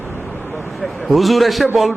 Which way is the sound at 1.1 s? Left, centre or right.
Centre.